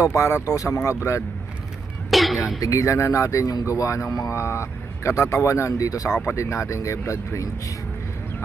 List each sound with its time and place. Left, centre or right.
0.0 s speech: left
2.0 s throat clearing: centre
2.6 s speech: left
6.2 s speech: left